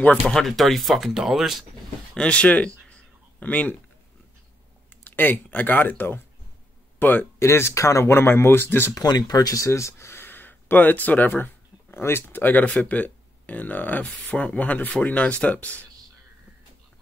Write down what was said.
Worth 130 fucking dollars and shit. I mean, hey, I got it though. But it is kind of one of my most disappointing purchases. But it's whatever. At least I got a Fitbit and I have 149 steps.